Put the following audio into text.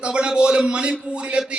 തവണ പോലും മണിപ്പൂരിലെത്തി.